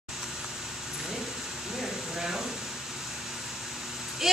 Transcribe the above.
Ready? Come here, go down.